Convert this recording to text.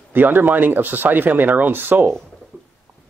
The undermining of society, family, and our own soul.